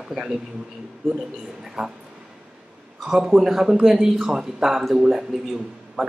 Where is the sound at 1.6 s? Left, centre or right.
Centre.